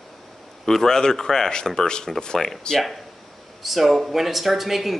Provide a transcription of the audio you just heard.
It would rather crash than burst into flames. Yeah. So when it starts making